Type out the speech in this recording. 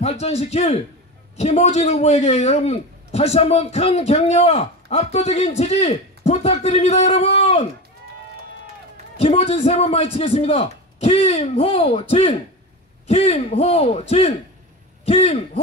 발전시킬 김호진 후보에게 여러분 다시 한번 큰 격려와 압도적인 지지 부탁드립니다. 여러분, 김호진 세 번만 외치겠습니다. 김호진, 김호진, 김호진.